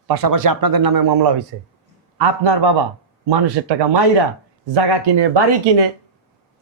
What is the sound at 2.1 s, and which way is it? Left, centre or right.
A man's voice, right.